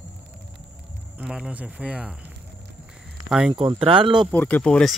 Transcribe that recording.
Marlon se fue a encontrarlo porque pobrecito.